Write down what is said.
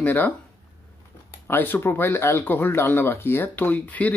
मेरा isopropyl alcohol डालना बाकी है, तो फिर